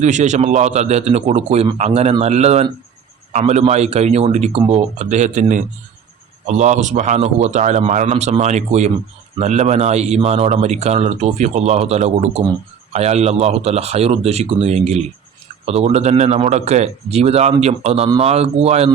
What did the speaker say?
വിശേഷം അള്ളാഹു തആല അദ്ദേഹത്തിന് കൊടുക്കുകയും അങ്ങനെ നല്ലവൻ അമലുമായി കഴിഞ്ഞുകൊണ്ടിരിക്കുമ്പോൾ അദ്ദേഹത്തിന് അള്ളാഹു സുബ്ഹാനഹു വ തആല മരണം സമ്മാനിക്കുകയും നല്ലവനായി ഈമാനോടെ മരിക്കാനുള്ളൊരു തൗഫീഖ് അള്ളാഹു തആല കൊടുക്കും, അയാളിൽ അള്ളാഹു തആല ഖൈർ ഉദ്ദേശിക്കുന്നു എങ്കിൽ. അതുകൊണ്ട് തന്നെ നമ്മുടെയൊക്കെ ജീവിതാന്ത്യം അത് നന്നാകുക.